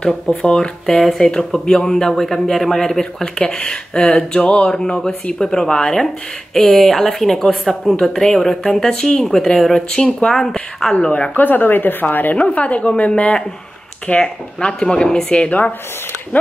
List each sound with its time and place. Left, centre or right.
0.5 s speech: centre
1.0 s speech: centre
11.1 s speech: left
11.3 s speech: left
12.4 s speech: left
14.6 s speech: left
15.4 s speech: left